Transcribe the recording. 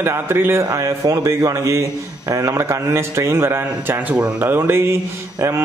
രാത്രിയിൽ ഫോൺ ഉപയോഗിക്കുകയാണെങ്കിൽ നമ്മുടെ കണ്ണിന് സ്ട്രെയിൻ വരാൻ ചാൻസ് കൂടുതലുണ്ട്. അതുകൊണ്ട് ഈ